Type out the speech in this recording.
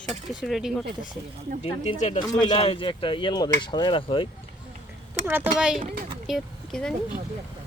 সবকিছু রেডি করতেছে। ডিম তিন চারটা ছুইলা এই যে একটা ইয়ের মধ্যে সাজায় রাখা হয়। তোমরা তো ভাই কি জানি।